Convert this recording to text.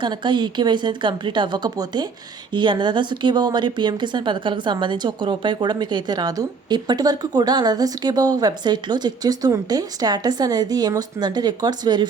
కనుక ఈకేవైసీ అనేది కంప్లీట్ అవ్వకపోతే ఈ అన్నదాత సుఖీభవ మరియు పిఎం కిసాన్ పథకాలకు సంబంధించి ఒక్క రూపాయి కూడా మీకు అయితే రాదు. ఇప్పటి వరకు కూడా అన్నదాత సుఖీభవ వెబ్సైట్లో చెక్ చేస్తూ ఉంటే స్టేటస్ అనేది ఏమొస్తుందంటే రికార్డ్స్.